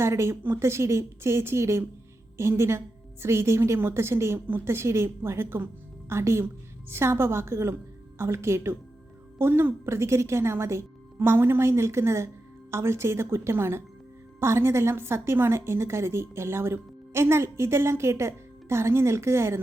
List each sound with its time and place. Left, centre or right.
0.0 s a woman's voice: right